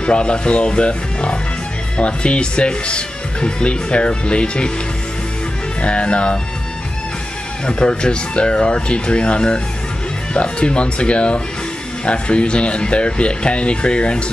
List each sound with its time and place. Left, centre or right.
0.0 s speech: left
5.8 s speech: left
7.6 s speech: left